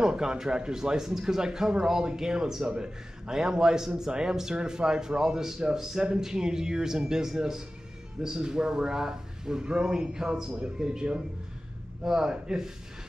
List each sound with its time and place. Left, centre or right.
0.2 s a man's voice: centre